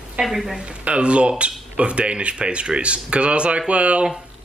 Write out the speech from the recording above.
Everything. A lot of Danish pastries. Because I was like, well,